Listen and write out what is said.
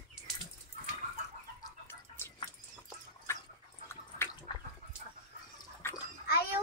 Ayaw.